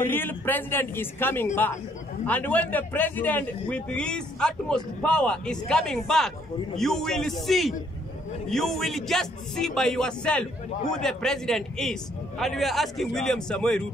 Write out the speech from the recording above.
Real president is coming back. And when the president with his utmost power is coming back, you will see, you will just see by yourself who the president is. And we are asking William Samoei Ruto.